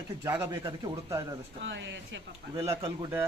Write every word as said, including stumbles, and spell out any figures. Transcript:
ಜಾಗ ಬೇಕಾದಕ್ಕೆ ಹುಡುಕ್ತಾ ಇರೋದಷ್ಟೇ. ಇವೆಲ್ಲ ಕಲ್ಗುಡ್ಡೆ.